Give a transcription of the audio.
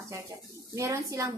Char. Meron silang